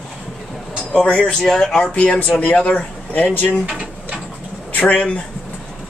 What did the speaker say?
Over here's the RPMs on the other engine, trim.